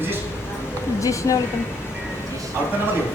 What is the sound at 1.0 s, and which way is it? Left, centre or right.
Speech, left.